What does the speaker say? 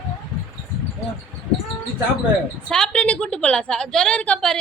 நீ சாப்பிடு. சாப்பிட்டு நீ கூட்டு போகலாம். ஜுரம் இருக்கா பாரு.